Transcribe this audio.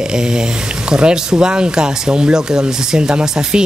Correr su banca hacia un bloque donde se sienta más afín.